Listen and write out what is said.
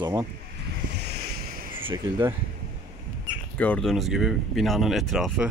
Zaman şu şekilde gördüğünüz gibi binanın etrafı.